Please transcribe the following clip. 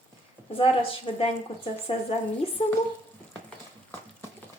Зараз швиденько це все замісимо.